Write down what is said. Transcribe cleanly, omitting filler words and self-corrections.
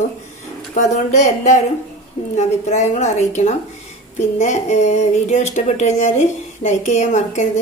അപ്പോൾ അതുകൊണ്ട് എല്ലാവരും അഭിപ്രായങ്ങൾ അറിയിക്കണം. പിന്നെ വീഡിയോ ഇഷ്ടപ്പെട്ടു കഴിഞ്ഞാൽ ലൈക്ക് ചെയ്യാൻ മറക്കരുത്.